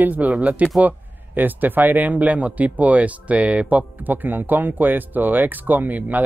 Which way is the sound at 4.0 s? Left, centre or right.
Right.